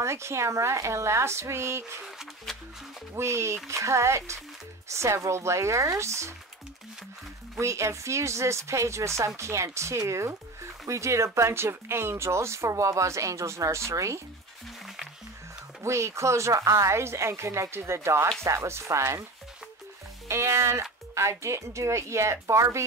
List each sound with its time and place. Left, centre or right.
0.0 s speech: right
3.2 s a woman's voice: right
7.5 s speech: right
15.8 s a woman's voice: right
20.2 s speech: right